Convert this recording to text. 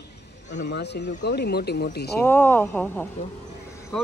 અને માછલીઓ કવડી મોટી મોટી છે. ઓહો હો.